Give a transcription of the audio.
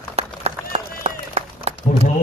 Por favor.